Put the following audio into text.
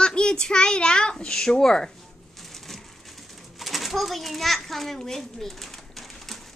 Want me to try it out? Sure. Koba, you're not coming with me.